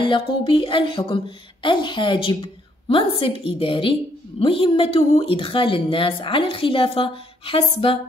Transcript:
بالحكم. الحاجب منصب إداري مهمته إدخال الناس على الخلافة حسب.